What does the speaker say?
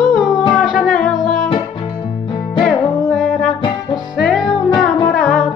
Sua janela, eu era o seu namorado.